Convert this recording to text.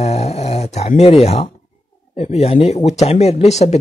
تعميرها، يعني والتعمير ليس.